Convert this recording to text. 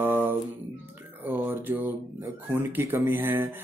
और जो खून की कमी है।